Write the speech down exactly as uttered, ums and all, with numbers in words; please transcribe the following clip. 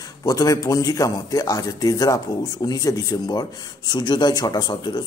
প্রথমে পঞ্জিকা মতে আজ তেসরা পৌষ উনিশে ডিসেম্বর, সূর্যোদয় ছটা সতেরো।